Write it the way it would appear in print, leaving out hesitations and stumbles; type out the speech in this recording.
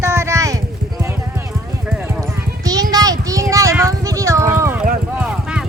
ต่อได้ ติงได้ ติงได้ เบิ่งวิดีโอ